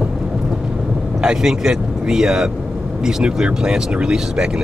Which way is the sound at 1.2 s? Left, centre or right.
Centre.